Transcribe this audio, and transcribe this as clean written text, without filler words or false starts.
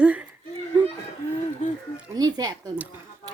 อันนี้แซ่บตัวน่ะ